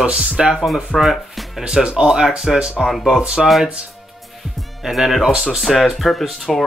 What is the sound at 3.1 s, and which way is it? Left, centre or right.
Speech, centre.